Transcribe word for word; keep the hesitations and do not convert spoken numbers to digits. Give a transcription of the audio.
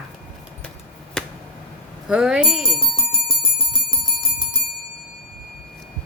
เฮ้ย